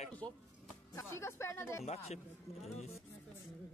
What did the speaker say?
Estica as pernas dele. Não dá tipo. Isso.